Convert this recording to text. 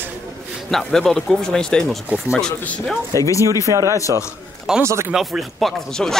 Nou, we hebben al de koffers, alleen Steven onze koffer. Maar Zo, dat is snel. Ja, ik wist niet hoe die van jou eruit zag. Anders had ik hem wel voor je gepakt, want zo is